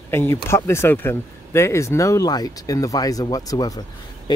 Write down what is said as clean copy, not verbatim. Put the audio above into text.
And you pop this open, there is no light in the visor whatsoever.